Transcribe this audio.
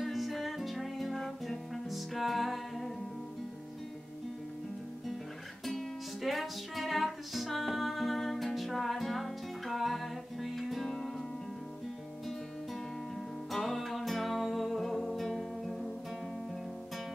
And dream of different skies. Stare straight at the sun and try not to cry for you. Oh no.